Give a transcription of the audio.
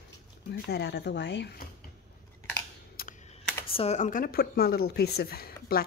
Move that out of the way. So I'm going to put my little piece of black